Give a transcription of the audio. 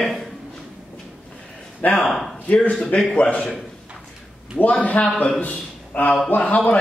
Now, here's the big question. What happens, how would I